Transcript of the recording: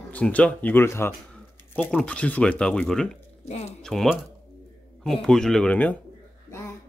진짜? 이거를 다 거꾸로 붙일 수가 있다고 이거를? 네. 정말? 한번 네. 보여줄래 그러면? 네.